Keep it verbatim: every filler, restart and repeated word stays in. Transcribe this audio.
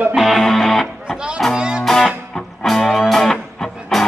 Stop dancing!